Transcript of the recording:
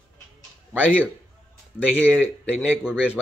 Right here. They head, their neck would rest.